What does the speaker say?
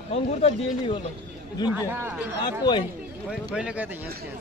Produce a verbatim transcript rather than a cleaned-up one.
अङ्गुर त डेली हो ल जुन आएको है। कहिले कहिले त यहाँ।